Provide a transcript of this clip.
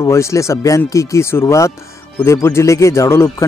Voiceless अभियान की शुरुआत उदयपुर जिले के झाड़ोल उपखंड।